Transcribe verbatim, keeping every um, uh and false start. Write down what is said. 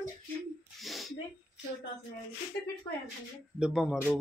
देख छोटा सा है, कितने फीट को है भैया? डिब्बा मार दो।